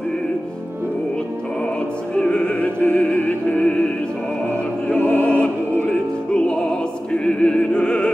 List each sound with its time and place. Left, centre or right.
2.1 s music: centre
4.8 s music: centre
7.2 s opera: centre